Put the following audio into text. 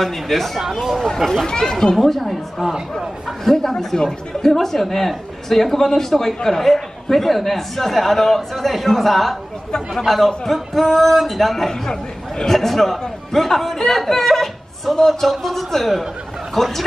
人です。と思うじゃないですか。増えたんですよ。増えましたよね。ちょっと役場の人が行くから。増えたよね。すいません、すいません、ひろこさん、ブッブーになんない。そのブッブーになんない。そのちょっとずつこっち。